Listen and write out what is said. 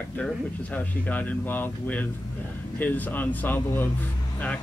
Which is how she got involved with his ensemble of actors.